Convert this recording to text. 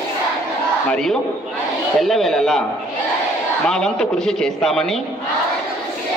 మరియు ఎల్లవేళలా మా వంతు కృషి చేస్తామని.